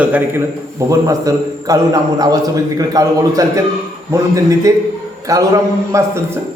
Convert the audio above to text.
सहकार्य केलं. बबन मास्तर काळू नामू नावाचं म्हणजे तिकडे काळू वाळू चालते म्हणून त्यांनी ते काळूराम मास्तरचं.